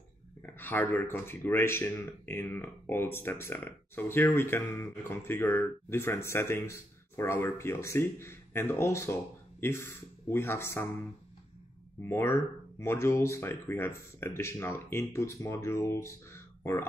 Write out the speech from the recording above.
Hardware configuration in Altstep 7. So here we can configure different settings for our PLC, and also if we have some more modules, like we have additional inputs modules or